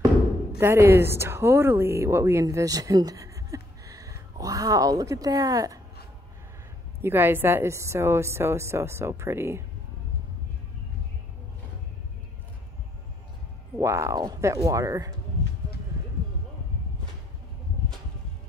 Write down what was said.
That is totally what we envisioned. Wow, look at that. You guys, that is so, so, so, so pretty. Wow, that water.